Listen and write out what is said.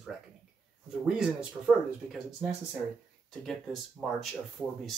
Reckoning. The reason it's preferred is because it's necessary to get this March of 4 BC.